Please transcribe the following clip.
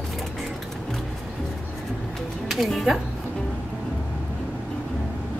There you go.